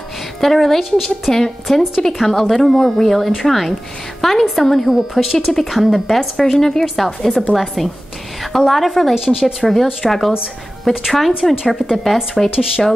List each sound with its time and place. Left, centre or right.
0.4 s speech: centre
1.3 s speech: centre
2.4 s speech: centre
9.1 s speech: centre
9.6 s speech: centre